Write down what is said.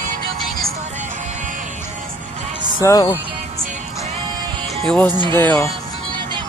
So, he wasn't there.